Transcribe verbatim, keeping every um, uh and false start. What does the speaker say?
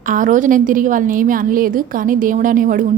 ఆ రోజు నేను తిరిగి వాళ్ళని ఏమీ అనలేదు. కానీ దేవుడు అనేవాడు.